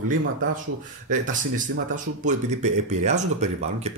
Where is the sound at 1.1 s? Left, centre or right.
Right.